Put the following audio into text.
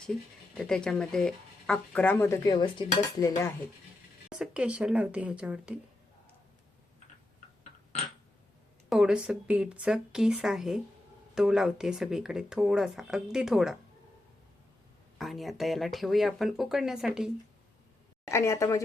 तर त्याच्यामध्ये 11 मोदक व्यवस्थित बसलेले आहेत. असं केशर लावते ह्याच्यावरती. थोडंसं बीटचं किस आहे तो लावते सगळीकडे, थोडासा, अगदी थोडा. आणि आता याला ठेवूया आपण उकडण्यासाठी. आणि आता माझी